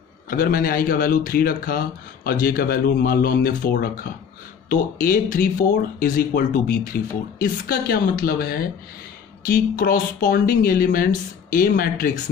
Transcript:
अगर मैंने आई का वैल्यू 3 रखा और जे का वैल्यू मान लो हमने 4 रखा, तो A34 is equal to B34। इसका क्या मतलब है कि corresponding elements A matrix.